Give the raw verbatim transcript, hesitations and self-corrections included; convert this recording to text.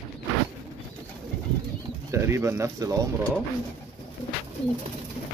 تقريبا نفس العمر اهو.